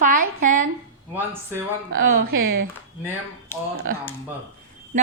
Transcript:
Five can. 17. โอเค Name or number.